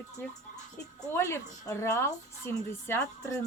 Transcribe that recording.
І колір RAL 7013.